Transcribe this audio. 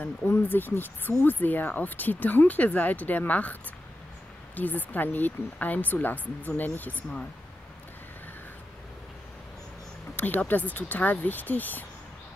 Um sich nicht zu sehr auf die dunkle Seite der Macht dieses Planeten einzulassen, so nenne ich es mal. Ich glaube, das ist total wichtig.